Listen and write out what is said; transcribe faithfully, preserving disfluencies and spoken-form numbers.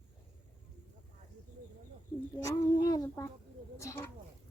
ব্যাঙের বাচ্চা।